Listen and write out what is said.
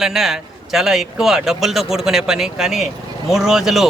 చాలా ఎక్కువ డబ్బులతో కూడుకునే పని, కానీ 3 రోజులు.